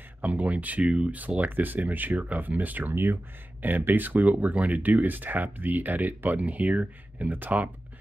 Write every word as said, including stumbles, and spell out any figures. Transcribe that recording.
I'm going to select this image here of Mister Mew. And basically what we're going to do is tap the edit button here in the top.